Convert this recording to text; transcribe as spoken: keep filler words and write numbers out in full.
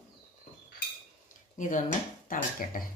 ഇതൊന്ന് തിളക്കട്ടെ.